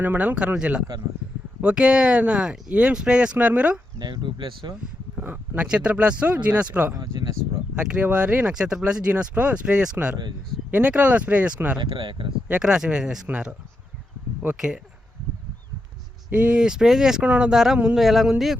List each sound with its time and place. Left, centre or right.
0.0 s speech: right
3.9 s speech: right
5.2 s a sound: centre
5.5 s speech: centre
6.9 s speech: right
7.8 s speech: centre
11.8 s speech: right
12.5 s speech: centre
16.3 s speech: centre